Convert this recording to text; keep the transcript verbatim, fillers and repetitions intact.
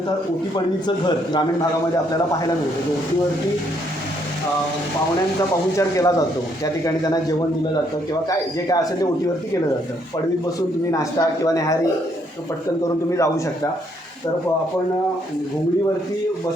तर ओटी पडवीचं घर ग्रामीण भागामध्ये आपल्याला पाहायला मिळतं. जे ओटीवरती अ, पाहुण्यांचा पाहुणचार केला जातो, त्या ठिकाणी त्यांना जेवण दिलं जातं किंवा काय जे काय असेल ते ओटीवरती केलं जातं. पडवीत बसून तुम्ही नाश्ता किंवा न्याहारी तो पटकन करून तुम्ही जाऊ शकता. तर प- आपण अ, घोंगडीवरती बस.